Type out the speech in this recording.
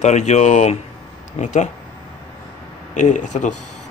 Estar yo. ¿Dónde está? Estatus.